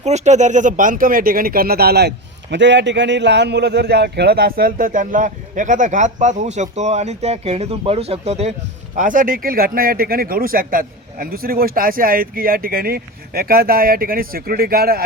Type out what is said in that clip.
उत्कृष्ट दर्जाचं बांधकाम या ठिकाणी करण्यात आलं आहे. म्हणजे या ठिकाणी लहान मुलं जर ज्या खेळत असेल तर त्यांना एखादा घातपात होऊ शकतो आणि त्या खेळणीतून पडू शकतो ते, अशा देखील घटना या ठिकाणी घडू शकतात. आणि दुसरी गोष्ट अशी आहे की या ठिकाणी एखादा या ठिकाणी सिक्युरिटी गार्ड.